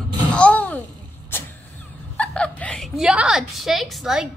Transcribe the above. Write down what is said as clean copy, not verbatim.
Oh! Yeah, it shakes like